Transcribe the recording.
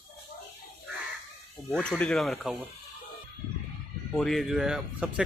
वो बहुत छोटी जगह में रखा हुआ है। और ये जो है सबसे।